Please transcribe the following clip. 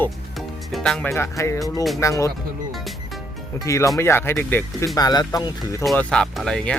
ก ติดตั้งไปก็ให้ลูกนั่งรถ ครับเพื่อลูก บางทีเราไม่อยากให้เด็กๆ ขึ้นมาแล้วต้องถือโทรศัพท์อะไรอย่างเงี้ย